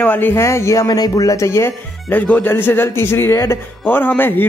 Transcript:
वाली है, ये हमें नहीं भूलना चाहिए। Let's go, जल्दी से जल्द तीसरी रेड और हमें।